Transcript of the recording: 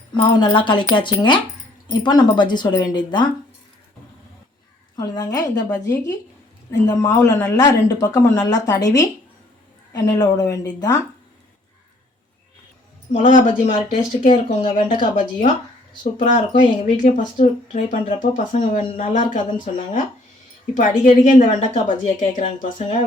மாவு நல்லா கலக்கியாச்சுங்க. இப்போ நம்ம பஜ்ஜி சுட வேண்டியது தான். அவ்வளோதாங்க. இந்த பஜ்ஜிக்கு இந்த மாவில் நல்லா ரெண்டு பக்கமும் நல்லா தடவி எண்ணெயில் விட வேண்டியது தான். மிளகா பஜ்ஜி மாதிரி டேஸ்ட்டுக்கே இருக்குங்க. வெண்டைக்காய் பஜ்ஜியும் சூப்பராக இருக்கும். எங்கள் வீட்லேயும் ஃபஸ்ட்டு ட்ரை பண்ணுறப்போ பசங்க நல்லா இருக்காதுன்னு சொன்னாங்க. இப்போ அடிக்கடிக்க இந்த வெண்டைக்காய் பஜ்ஜியை கேட்குறாங்க பசங்க.